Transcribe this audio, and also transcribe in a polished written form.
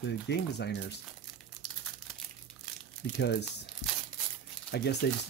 the game designers, because I guess they just